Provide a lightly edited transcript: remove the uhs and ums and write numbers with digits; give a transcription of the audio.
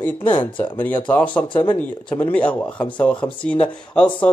2 18 855. الصادر.